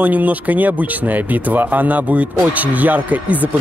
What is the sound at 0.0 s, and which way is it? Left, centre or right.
Speech, right.